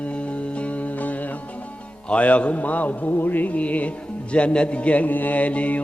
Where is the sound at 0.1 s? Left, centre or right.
Left.